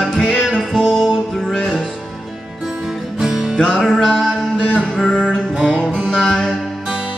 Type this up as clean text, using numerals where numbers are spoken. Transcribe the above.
I can't afford the rest. Got a ride in Denver tomorrow night.